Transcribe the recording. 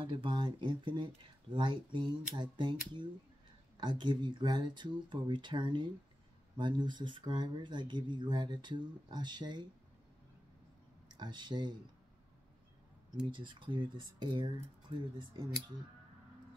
Divine Infinite Light Beings, I thank you. I give you gratitude for returning. My new subscribers, I give you gratitude. Ashe. Ashe. Let me just clear this air, clear this energy.